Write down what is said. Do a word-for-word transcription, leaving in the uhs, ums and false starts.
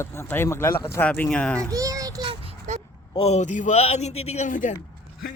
Tayo maglalakad sa ating ah, Oh, di ba? Ano yung titignan mo dyan?